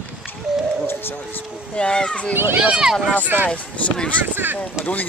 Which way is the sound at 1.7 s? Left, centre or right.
Centre.